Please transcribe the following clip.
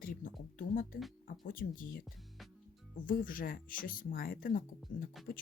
Потрібно обдумати, а потім діяти. Ви вже щось маєте, накопичуєте.